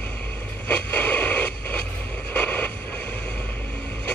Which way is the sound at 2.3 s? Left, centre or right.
Left.